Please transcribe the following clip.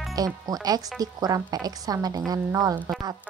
MUX dikurang PX sama dengan 0.